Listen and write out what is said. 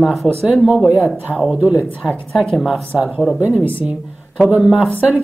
مفاصل ما باید تعادل تک تک مفصل ها رو بنویسیم تا به مفصلی.